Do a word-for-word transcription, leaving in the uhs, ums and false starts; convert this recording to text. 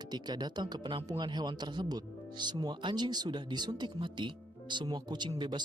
Ketika datang ke penampungan hewan tersebut, semua anjing sudah disuntik mati, semua kucing bebas.